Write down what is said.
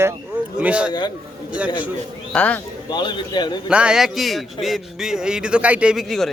হ্যাঁ না একই, এইটি তো কাইটাই বিক্রি করে।